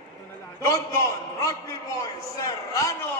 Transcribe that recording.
Dondon Rugby Boy Serrano.